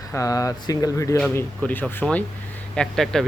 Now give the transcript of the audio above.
Single video আমি করি সবসময়, একটা একটা।